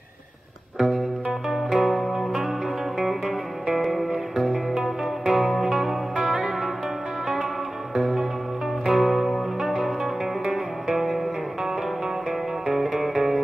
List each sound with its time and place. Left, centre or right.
0.7 s music: centre
4.4 s music: centre
7.9 s music: centre
10.4 s music: centre
12.6 s music: centre